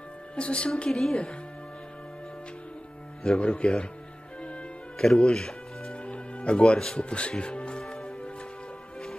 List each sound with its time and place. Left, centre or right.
0.4 s a woman's voice: left
3.3 s speech: centre
4.4 s music: left
5.0 s music: centre
7.0 s speech: left
7.9 s music: centre